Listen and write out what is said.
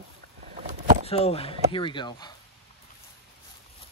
So here we go.